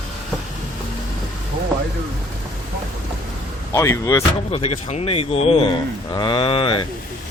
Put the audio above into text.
저 아이들. 아, 이거 뭐야, 생각보다 되게 작네, 이거. 아, 예.